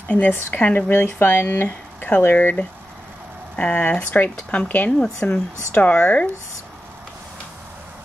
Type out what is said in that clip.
And this kind of really fun colored striped pumpkin with some stars.